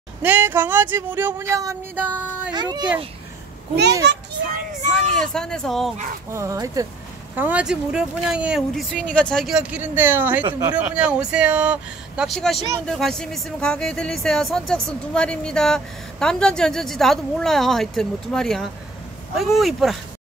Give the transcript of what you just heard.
네, 강아지 무료 분양합니다. 이렇게 내가 키울래. 산위에 산에서 하여튼 강아지 무료 분양에 우리 수인이가 자기가 기른대요. 하여튼 무료 분양 오세요. 낚시 가신 분들 관심 있으면 가게에 들리세요. 선착순 2마리입니다. 남잔지 여잔지 나도 몰라요. 하여튼 뭐 2마리야. 아이고 이뻐라.